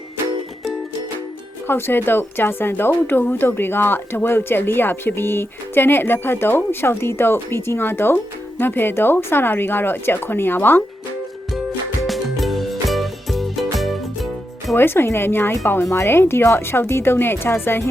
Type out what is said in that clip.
ခောက်ဆွဲသုပ်ကြာဆံသုပ်တိုဟူးသုပ်တွေကတပွဲကိုကျပ်400ဖြစ်ပြီးကျန်တဲ့လက်ဖက်သုပ်ရှောက်သီးသုပ်ပြည်ကြီးငါးသုပ်ငဖယ်သုပ်စတာတွေကတော့ကျပ်900ပါ။တပွဲဆိုရင်လည်းအများကြီးပါဝင်ပါတယ်။ဒီတော့ရှောက်သီးသုပ်နဲ့ကြာဆံဟ